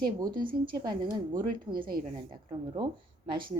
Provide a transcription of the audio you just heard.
모든 생체 반응은 물을 통해서 일어난다. 그러므로 마시는